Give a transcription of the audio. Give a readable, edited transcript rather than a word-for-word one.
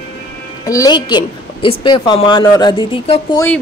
लेकिन इस पे फरमान और अदिति का कोई